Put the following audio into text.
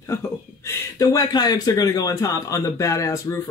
No, the wet kayaks are going to go on top on the badass roof.